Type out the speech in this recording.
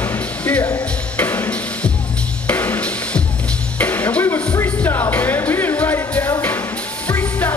Yeah. And we would freestyle, man. We didn't write it down. Freestyle.